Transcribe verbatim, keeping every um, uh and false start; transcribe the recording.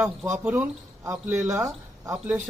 वापरून आपल्याला आपले.